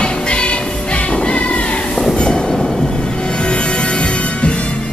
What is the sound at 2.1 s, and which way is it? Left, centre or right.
Train, left.